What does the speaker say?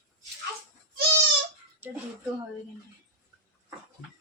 এটা দুটো হবে এখানটায়।